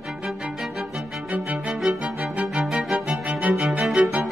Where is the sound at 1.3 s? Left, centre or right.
Right.